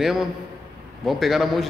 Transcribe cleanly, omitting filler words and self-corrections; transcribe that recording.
Vamos pegar na mão de